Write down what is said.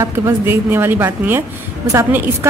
आपके पास देखने वाली बात नहीं है, बस आपने इसका।